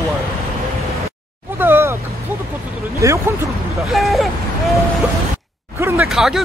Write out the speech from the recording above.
좋아요. 보다 그 푸드코트들은 에어컨 틀어줍니다. 그런데 가격.